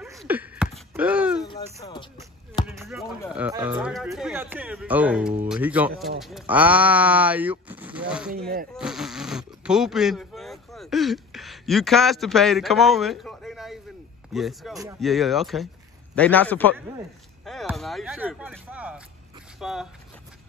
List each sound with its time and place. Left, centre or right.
0.0 s a sound: centre
1.4 s speech: centre
2.8 s speech: centre